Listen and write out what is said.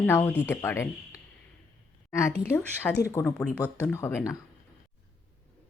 নাও দিতে পারেন, না দিলেও স্বাদের কোনো পরিবর্তন হবে না।